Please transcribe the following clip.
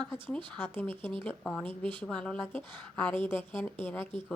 মাখা জিনিস হাতে মেখে নিলে অনেক বেশি ভালো লাগে। আর এই দেখেন এরা কি।